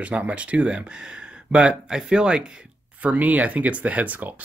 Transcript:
There's not much to them. But I feel like, for me, I think it's the head sculpts.